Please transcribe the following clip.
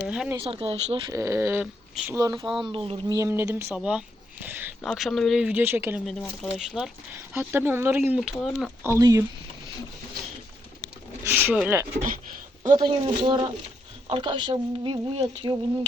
Her neyse arkadaşlar, sularını falan doldurdum, yemledim sabah. Akşam da böyle bir video çekelim dedim arkadaşlar. Hatta ben onların yumurtalarını alayım. Şöyle. Zaten yumurtalara arkadaşlar bu yatıyor. Bunun.